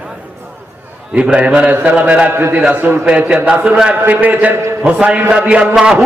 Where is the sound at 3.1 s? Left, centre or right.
Centre.